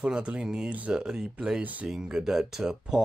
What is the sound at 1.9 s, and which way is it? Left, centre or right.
Speech, centre.